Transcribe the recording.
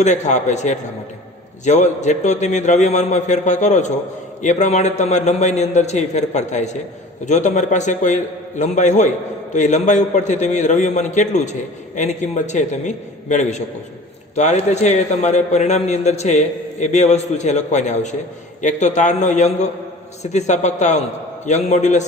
રેખા આપે છે એટલા માટે જેટલો તમે દ્રવ્યમાનમાં ફેરફાર કરો છો એ પ્રમાણે તમારી લંબાઈની અંદર છે એ ફેરફાર થાય છે. તો જો તમારી પાસે કોઈ લંબાઈ હોય તો એ લંબાઈ ઉપરથી તમે દ્રવ્યમાન કેટલું છે એની કિંમત છે તમે મેળવી શકો છો. તો આ રીતે છે એ તમારે પરિણામની અંદર છે એ બે વસ્તુ છે લખવાની આવશે. એક તો તારનો યંગ સ્થિતિસ્થાપકતા અંક, યંગ મોડ્યુલસ.